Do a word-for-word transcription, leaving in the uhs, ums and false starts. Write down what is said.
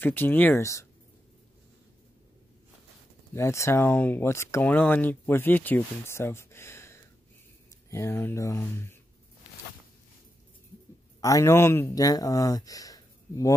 fifteen years. That's how what's going on with YouTube and stuff. And um, I know I'm uh,